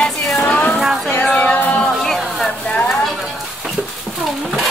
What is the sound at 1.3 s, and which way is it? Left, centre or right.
Music, left.